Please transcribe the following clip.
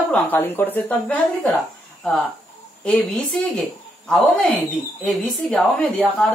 පුළුවන්. කලින් කොටසෙත් අපි පැහැදිලි කරා. ඒ VC ගේ අවමේදී ආකාර.